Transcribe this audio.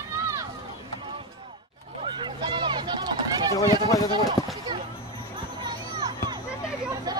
Ya se fue, ya se fue, ya se fue.